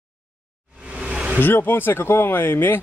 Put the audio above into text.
Živjo punce, kako vam je ime?